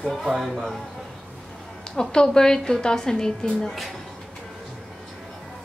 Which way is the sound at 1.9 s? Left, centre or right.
Centre.